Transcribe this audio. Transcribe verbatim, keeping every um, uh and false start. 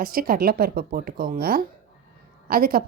First கடலைப்பருப்பை போட்டுக்கோங்க. அதுக்கப்புறம்.